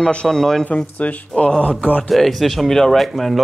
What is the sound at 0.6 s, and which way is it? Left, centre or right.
Speech, left.